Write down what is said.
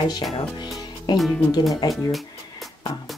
Eyeshadow, and you can get it at your